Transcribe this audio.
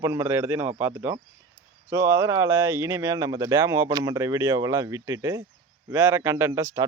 Open பண்ணுற இடத்தையும் நம்ம பார்த்துட்டோம். ஸோ அதனால் இனிமேல் நம்ம இந்த டேம் ஓப்பன் பண்ணுற வீடியோவெல்லாம் விட்டுட்டு வேறு கண்டென்ட்டை ஸ்டார்ட்.